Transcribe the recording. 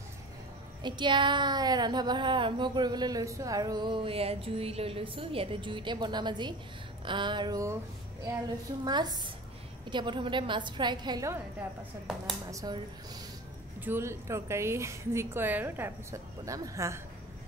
এতিয়া ৰন্ধা বঢ়া আৰম্ভ কৰিবলৈ লৈছোঁ আৰু এয়া জুই লৈ লৈছোঁ, ইয়াতে জুইতে বনাম আজি। আৰু এয়া লৈছোঁ মাছ। এতিয়া প্ৰথমতে মাছ ফ্ৰাই খাই লওঁ, তাৰপাছত বনাম মাছৰ জোল, তৰকাৰী যি কয় আৰু তাৰপাছত বনাম হাঁহ।